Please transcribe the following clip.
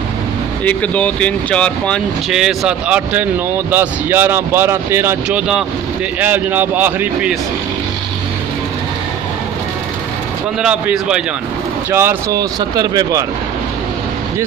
1, 2, 3, 4, 5, 6, 7, 8, 9, 10, 11, 12, 13, 14 تے ایہہ جناب آخری پیس، 15 پیس بھائی جان، 470 روپے پر۔ جس۔